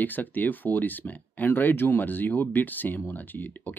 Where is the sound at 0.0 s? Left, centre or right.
Left.